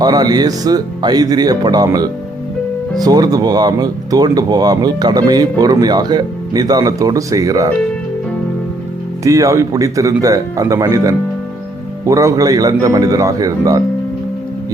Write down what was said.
ஆனால் இயேசு ஐதிரியப்படாமல், சோர்ந்து போகாமல், தோண்டு போகாமல் கடமையை பொறுமையாக நிதானத்தோடு செய்கிறார். தீயாவி பிடித்திருந்த அந்த மனிதன் உறவுகளை இழந்த மனிதனாக இருந்தான்.